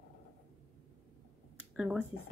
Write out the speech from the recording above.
En gros, c'est ça.